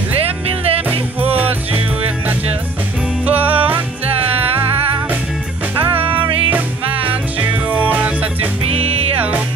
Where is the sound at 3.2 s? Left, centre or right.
Right.